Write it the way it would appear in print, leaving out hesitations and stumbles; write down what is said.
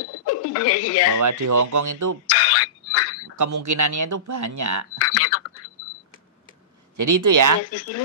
Iya. Bahwa di Hong Kong itu kemungkinannya itu banyak. Jadi itu ya. Ya, di sini.